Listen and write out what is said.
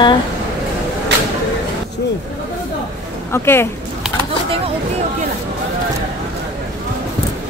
Oke. Kamu tengok okey, okey lah.